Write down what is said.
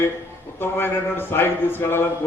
ఉత్తమమైనటువంటి స్థాయికి తీసుకెళ్లాలని.